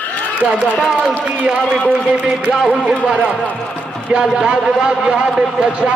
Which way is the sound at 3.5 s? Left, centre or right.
Left.